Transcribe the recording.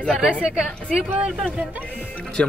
Está reseca. ¿Sí puedo ir para el frente?